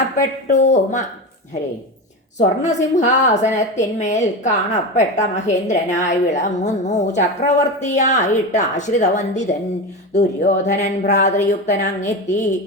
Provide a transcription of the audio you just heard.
കാണപ്പെട്ടു. ഹരേ. സ്വർണസിംഹാസനത്തിന്മേൽ കാണപ്പെട്ട മഹേന്ദ്രനായി വിളങ്ങുന്നു ചക്രവർത്തിയായിട്ട് ആശ്രിതവന്ദിതൻ. ദുര്യോധനൻ ഭ്രാതൃയുക്തനങ്ങെത്തി.